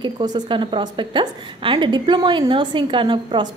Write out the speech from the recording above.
கோர்சஸ்க்கான prospectus and diploma in நர்சிங்க்கான.